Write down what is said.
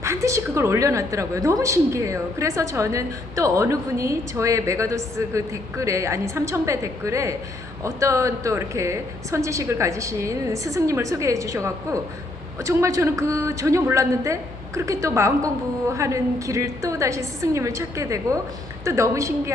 반드시 그걸 올려놨더라고요. 너무 신기해요. 그래서 저는 또 어느 분이 저의 메가도스 그 댓글에, 아니 3000배 댓글에 어떤 또 이렇게 선지식을 가지신 스승님을 소개해 주셔갖고 정말 저는 그 전혀 몰랐는데 그렇게 또 마음 공부하는 길을 또 다시 스승님을 찾게 되고 또 너무 신기한.